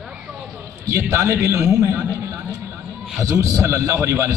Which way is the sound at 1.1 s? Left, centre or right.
Right.